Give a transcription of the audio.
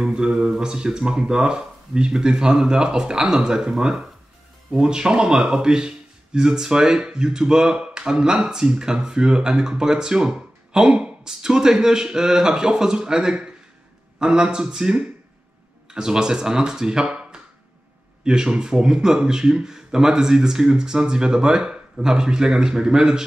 Und was ich jetzt machen darf, wie ich mit denen verhandeln darf, auf der anderen Seite mal. Und schauen wir mal, ob ich diese zwei YouTuber an Land ziehen kann für eine Kooperation. Hongs tourtechnisch habe ich auch versucht, eine an Land zu ziehen. Also was jetzt an Land zu ziehen? Ich habe ihr schon vor Monaten geschrieben. Da meinte sie, das klingt interessant, sie wäre dabei. Dann habe ich mich länger nicht mehr gemeldet.